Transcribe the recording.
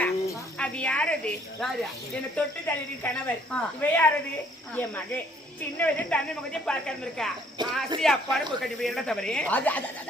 அது யாரது? யாரு? என்ன தொட்டு தள்ளிட்டு கணவர். இவ யாரது? என் மகன். சின்ன வயசுல தந்தை முகத்தையே பார்க்காம இருக்கா. ஆசையா அப்பான்னு கட்டி என்ன தவறு? அது அது, அது,